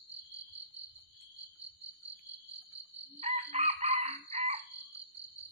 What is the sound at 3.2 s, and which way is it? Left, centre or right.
Chicken, centre.